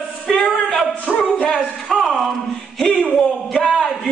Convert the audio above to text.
Spirit of truth has come, he will guide you.